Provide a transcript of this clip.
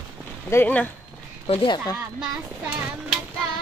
Dali na. O, diha ka. Sama-sama.